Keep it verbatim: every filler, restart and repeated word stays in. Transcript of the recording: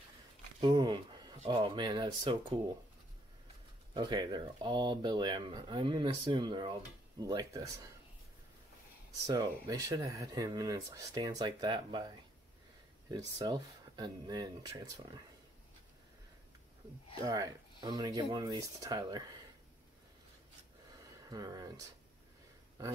Boom. Oh man, that's so cool. Okay, they're all Billy. I'm, I'm gonna assume they're all like this. So, they should have had him in his stance like that by himself and then transform. Alright, I'm gonna give one of these to Tyler. Alright.